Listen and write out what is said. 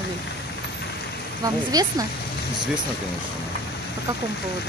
Вам известно? Известно, конечно. По какому поводу?